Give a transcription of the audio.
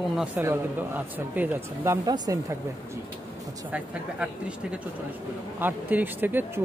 ওড়না সালোয়ার কিন্তু আচ্ছা পেয়ে যাচ্ছেন, দামটা সেম থাকবে। জি। আচ্ছা, সাইজ থাকবে 38 থেকে 44 পর্যন্ত। 38 থেকে।